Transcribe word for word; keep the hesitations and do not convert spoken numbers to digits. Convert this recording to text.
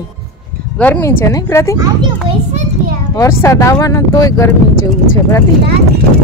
ગરમી છે ને પ્રતિ? વરસાદ આવવાનો તોય ગરમી જેવું છે પ્રતિ.